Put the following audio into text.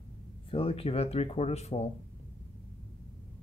Fill the cuvette 3/4 full.